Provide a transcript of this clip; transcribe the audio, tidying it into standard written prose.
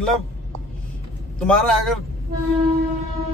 मतलब तुम्हारा अगर।